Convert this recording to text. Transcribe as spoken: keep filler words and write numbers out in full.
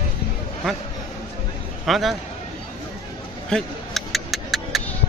Hadi. Hadi hadi. Hey.